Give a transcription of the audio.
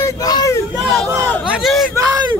भाई।